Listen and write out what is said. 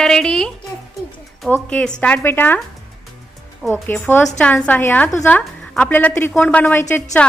Ready? Okay, start बेटा. Okay, first chance आहे हा तुझा. आपल्याला त्रिकोण बनवायचे चार.